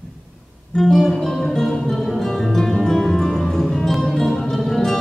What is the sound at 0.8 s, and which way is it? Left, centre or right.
Music, centre.